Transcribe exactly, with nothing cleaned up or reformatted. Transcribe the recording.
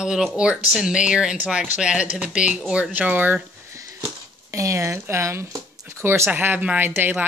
Little orts in there until I actually add it to the big ort jar. And um, of course I have my daylight.